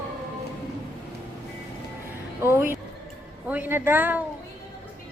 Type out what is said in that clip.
Uwi. Uwi na daw.